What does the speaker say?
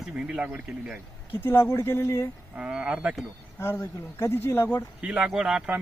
भेंडी लागवड केलेली आहे. किती लागवड केलेली आहे? अर्धा किलो. अर्धा किलो. कधीची लागवड? ही लागवड 18.